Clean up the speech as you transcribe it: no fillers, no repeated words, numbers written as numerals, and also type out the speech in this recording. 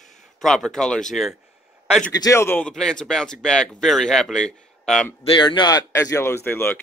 Proper colors here. As you can tell, though, the plants are bouncing back very happily. They are not as yellow as they look.